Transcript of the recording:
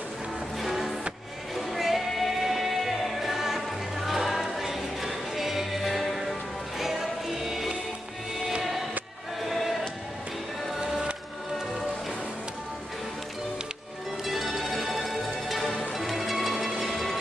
I said in prayer, I can hardly linger here. They'll keep me and never let me go.